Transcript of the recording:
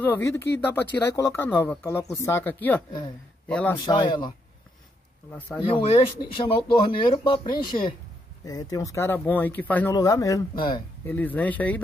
Resolvido que dá pra tirar e colocar nova. Coloca o saco aqui, ó. É, ela sai. Ela sai. E o eixo tem que chamar o torneiro pra preencher. É, tem uns caras bons aí que faz no lugar mesmo. É. Eles enchem aí.